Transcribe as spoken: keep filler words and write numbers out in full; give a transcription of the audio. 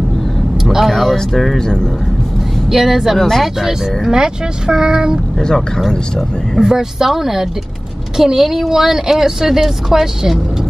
McAllister's, oh, yeah. And the yeah, there's a mattress mattress firm. There's all kinds of stuff in here. Versona. Can anyone answer this question?